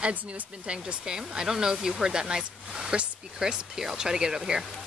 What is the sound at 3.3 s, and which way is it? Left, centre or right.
Speech, centre.